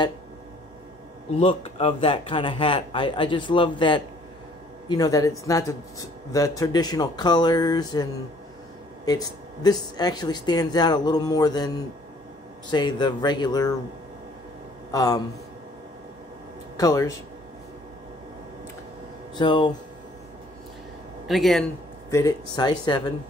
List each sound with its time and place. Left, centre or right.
1.4 s speech: left
14.9 s speech: centre
16.7 s speech: centre
19.3 s speech: centre
21.3 s a man's voice: centre
22.1 s speech: centre